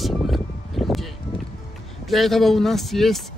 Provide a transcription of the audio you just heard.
Людей. Для этого у нас есть